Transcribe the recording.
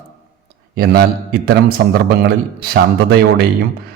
എന്നാൽ ഇത്തരം സന്ദർഭങ്ങളിൽ ശാന്തതയോടെയും